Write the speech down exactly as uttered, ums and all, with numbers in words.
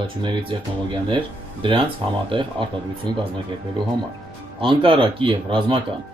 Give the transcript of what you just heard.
Օդաչուների տեխնոլոգիաներ դրանց համատեղ արտադրություն կազմակերպելու համար։ Անկարա-Կիև ռազմական։